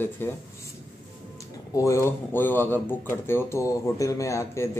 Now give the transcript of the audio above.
देखिए ओयो अगर बुक करते हो तो होटल में आके।